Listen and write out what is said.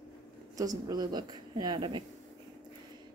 It doesn't really look anatomic.